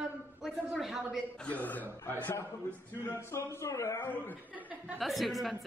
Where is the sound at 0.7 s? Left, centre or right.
Centre.